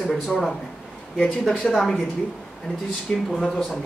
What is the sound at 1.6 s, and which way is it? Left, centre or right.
Speech, centre.